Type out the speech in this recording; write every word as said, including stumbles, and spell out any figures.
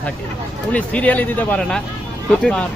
থাকে, উনি সিরিয়ালই দিতে পারে না। আপনার।